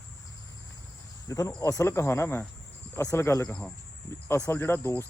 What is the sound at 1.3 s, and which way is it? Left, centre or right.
A man's voice, centre.